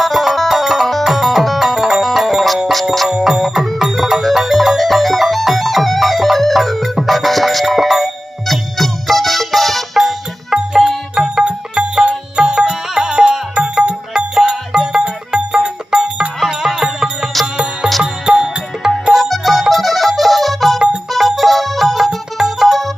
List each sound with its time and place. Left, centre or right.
0.0 s music: centre
3.1 s music: centre
10.8 s music: centre
13.8 s music: right
14.3 s music: centre
16.4 s music: centre
19.1 s music: centre